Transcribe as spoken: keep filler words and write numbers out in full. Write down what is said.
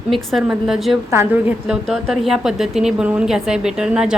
मिक्सरमधलं जे तांदूळ घेतलं होतं, तर ह्या पद्धतीने बनवून घ्यायचं आहे बेटर ना.